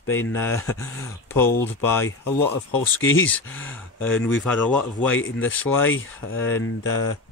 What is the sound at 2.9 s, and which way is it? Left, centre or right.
Speech, left.